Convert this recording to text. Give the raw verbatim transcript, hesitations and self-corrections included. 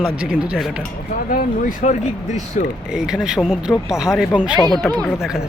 লাগছে কিন্তু জায়গাটা। অসাধারণ নৈসর্গিক দৃশ্য। এইখানে সমুদ্র, পাহাড় এবং শহরটা পুরো দেখা যাচ্ছে।